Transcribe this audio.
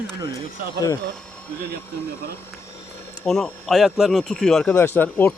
Öyle oluyor. Yoksa aparat var. Özel yaptığım bir aparat. Onu ayaklarını tutuyor arkadaşlar.